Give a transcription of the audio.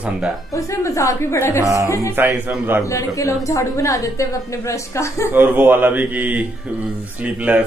पसंद है। उसमें मजाक भी बड़ा करते हैं। साइंस में मजाक लड़के लोग झाड़ू बना देते हैं अपने ब्रश का। और वो वाला भी कि स्लीपलेस।